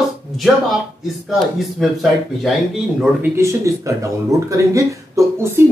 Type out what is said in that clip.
जब आप इसका इस वेबसाइट पे जाएंगे, नोटिफिकेशन इसका डाउनलोड करेंगे तो उसी